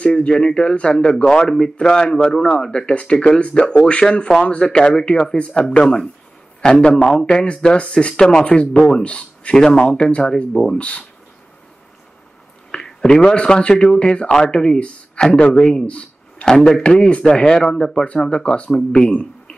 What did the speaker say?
His genitals, and the god Mitra and Varuna, the testicles. The ocean forms the cavity of his abdomen, and the mountains the system of his bones. See, the mountains are his bones. Rivers constitute his arteries and the veins, and the trees the hair on the person of the cosmic being.